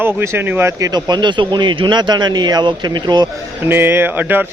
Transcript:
આવક વિશેની વાત કરીએ તો 1500 ગુણી જૂના ધાણાની આવક છે મિત્રો, અને 18.